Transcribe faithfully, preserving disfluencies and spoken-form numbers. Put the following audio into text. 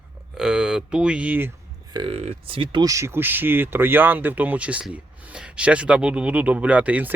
е, туї, е, цвітущі кущі, троянди в тому числі. Ще сюди буду, буду додавати.